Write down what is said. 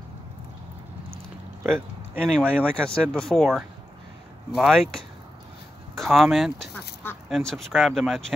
But anyway, like I said before, like, comment, and subscribe to my channel.